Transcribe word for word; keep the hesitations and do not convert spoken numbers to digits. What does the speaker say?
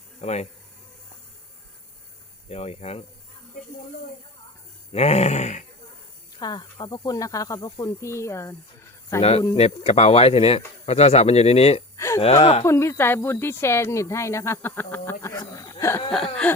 ทำไม เดี๋ยวอีกครั้ง แน่ ค่ะ ขอบพระคุณนะคะ ขอบพระคุณพี่เอ่อสาย แล้ว บุญ เหน็บกระเป๋าไว้ทีเนี้ยเพราะโทรศัพท์มันอยู่ในนี้เออ ขอบคุณพี่สายบุญที่แชร์เน็ตให้นะคะ